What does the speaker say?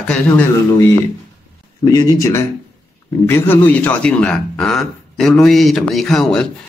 跟上来了，路易，英俊起来，你别和路易照镜子啊！那个路易怎么一看我？